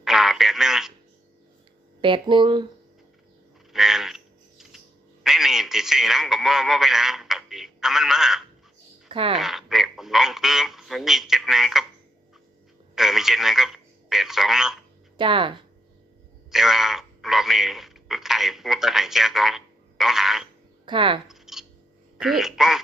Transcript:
81 81 แม่น ในนี่ที่ซื้อนำก็บ่ไปหยัง ก็สิถ้ามันมา ค่ะ เลขสำรองคือมันมี 71 กับ มี 71 กับ 82 เนาะ จ้า แต่ว่ารอบนี้สุดท้ายปู่ตัดให้แค่สองหาง ค่ะ คือ ความ